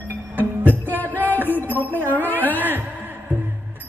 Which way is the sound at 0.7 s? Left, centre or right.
Left.